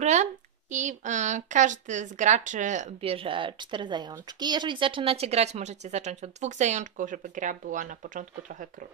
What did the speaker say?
I każdy z graczy bierze 4 zajączki. Jeżeli zaczynacie grać, możecie zacząć od 2 zajączków, żeby gra była na początku trochę krótsza.